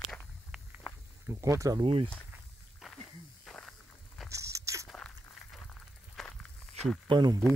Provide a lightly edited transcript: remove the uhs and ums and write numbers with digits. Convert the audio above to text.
No contra-luz. Chupando um.